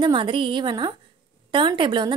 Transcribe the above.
இந்த மாதிரி ஈவனாக டேர்ன் டேபிளை வந்து